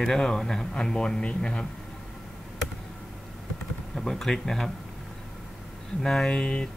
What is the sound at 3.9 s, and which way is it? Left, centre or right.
Speech, centre.